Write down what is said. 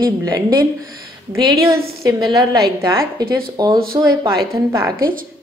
Blend in. Gradio is similar like that. It is also a Python package.